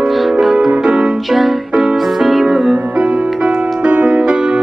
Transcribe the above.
Aku pun jadi sibuk.